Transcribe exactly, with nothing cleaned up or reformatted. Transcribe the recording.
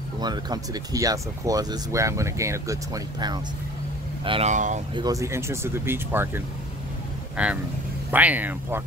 We wanted to come to the kiosk, of course. This is where I'm gonna gain a good twenty pounds. And uh, here goes the entrance to the beach parking. And bam, park.